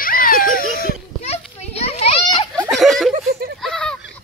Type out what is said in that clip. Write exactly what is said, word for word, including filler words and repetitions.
Your hair.